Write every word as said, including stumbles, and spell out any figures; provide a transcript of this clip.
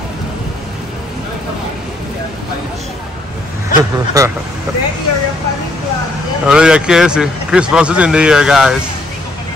Oh yeah, Casey. Christmas is in the air, guys.